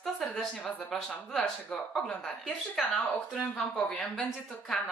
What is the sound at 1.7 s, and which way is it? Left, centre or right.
Speech, centre.